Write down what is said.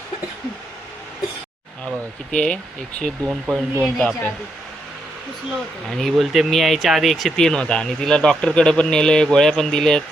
हा बघा किती आहे, 102.2 ताप आहे. पुसलं होतं. आणि ही बोलते मी यायच्या आधी 103 होता आणि तिला डॉक्टरकडे पण नेले, गोळ्या पण दिल्यात.